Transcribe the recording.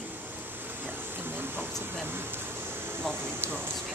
Yeah, and then both of them lovely girls.